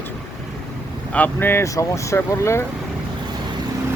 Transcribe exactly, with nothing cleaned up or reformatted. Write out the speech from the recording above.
আপনি সমস্যায় পড়লে।